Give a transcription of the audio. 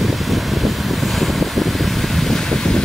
(no speech)